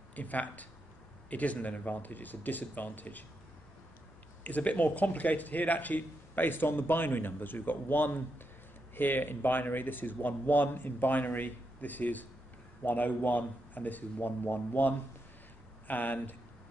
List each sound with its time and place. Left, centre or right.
0.1 s speech: left
4.4 s speech: left